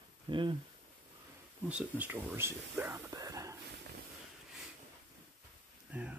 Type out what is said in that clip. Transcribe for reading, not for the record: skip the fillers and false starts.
Yeah. I'll sit Mr. Horsey up there on the bed. Yeah.